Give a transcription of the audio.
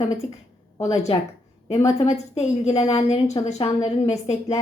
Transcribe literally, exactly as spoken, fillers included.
Matematik olacak ve matematikle ilgilenenlerin, çalışanların meslekler.